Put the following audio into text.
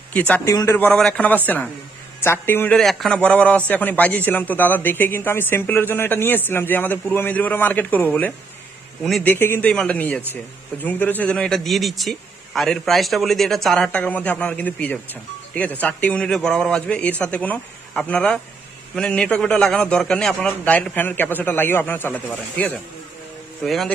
কি চারটে ইউনিটের বরাবর একখানা বাজছে না? চারটে ইউনিটের একখানা বরাবর আসছে। এখনই বাজিয়েছিলাম, তো দাদা দেখে কিন্তু আমি স্যাম্পলের জন্য এটা নিয়ে এসেছিলাম যে আমাদের পূর্ব মেদিনীপুরে মার্কেট করবো বলে, উনি দেখে কিন্তু এই মালটা নিয়ে যাচ্ছে। তো ঝুঁকতে রয়েছে জন্য এটা দিয়ে দিচ্ছি। আর এর প্রাইসটা বলে দিই, এটা 4000 টাকার মধ্যে আপনারা কিন্তু পেয়ে যাচ্ছেন, ঠিক আছে? চারটে ইউনিটের বরাবর বাজবে। এর সাথে কোনো আপনারা মানে নেটওয়ার্ক এটা লাগানোর দরকার নেই, আপনারা ডাইরেক্ট ফ্যানের ক্যাপাসিটার লাগিয়েও আপনারা চালাতে পারেন, ঠিক আছে? তো এখান থেকে।